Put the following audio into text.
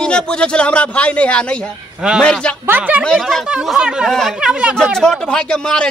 नहीं बुझे छले हमरा भाई नहीं है, नहीं है, मर जा मर जा। तू सब जे छोट भाई के मारे।